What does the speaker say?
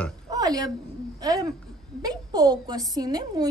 Olha, é bem pouco, assim, nem muito.